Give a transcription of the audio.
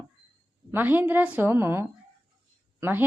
Mahindra Somu.